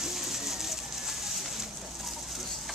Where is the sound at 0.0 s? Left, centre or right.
Centre.